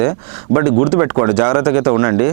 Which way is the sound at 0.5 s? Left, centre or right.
Right.